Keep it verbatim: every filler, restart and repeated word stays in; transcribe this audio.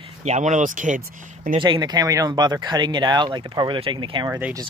Yeah, I'm one of those kids. When they're taking the camera, you don't bother cutting it out. Like the part where they're taking the camera, they just